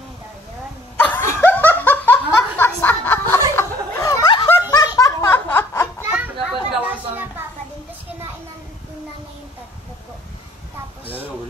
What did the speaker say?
Daw yun. Wait lang, apat daw sila Papa din. Tapos kinain ng nanay yung tatlo po. Tapos, Ayan,